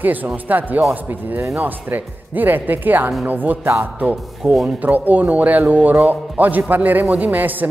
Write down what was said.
Che sono stati ospiti delle nostre dirette che hanno votato contro. Onore a loro. Oggi parleremo di MES.